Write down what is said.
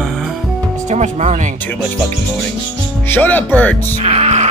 It's too much moaning. Too much fucking moaning. Shut up, birds!